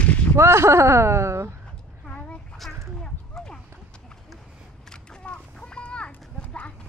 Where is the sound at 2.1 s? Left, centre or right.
Left.